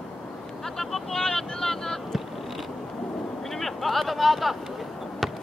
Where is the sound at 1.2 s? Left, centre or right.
Left.